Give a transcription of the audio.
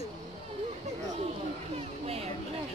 Where?